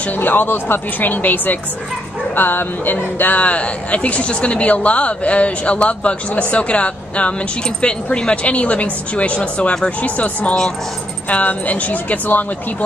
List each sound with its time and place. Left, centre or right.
0.2 s speech: left